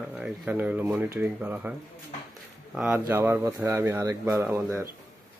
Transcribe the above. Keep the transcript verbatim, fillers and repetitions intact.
এখানে হলো মনিটরিং করা হয়। আর যাওয়ার পথে আমি আরেকবার আমাদের।